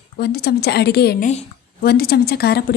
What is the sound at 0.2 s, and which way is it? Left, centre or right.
A woman's voice, left.